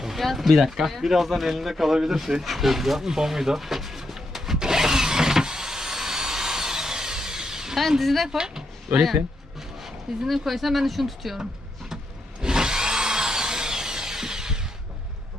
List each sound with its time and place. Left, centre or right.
0.2 s speech: centre
3.1 s pigeon: centre
4.6 s a sound: centre
7.8 s speech: centre
10.2 s speech: centre
12.4 s drill: right